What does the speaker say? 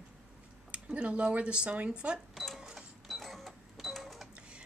I'm going to lower the sewing foot.